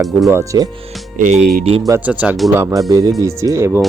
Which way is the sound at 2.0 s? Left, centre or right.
Right.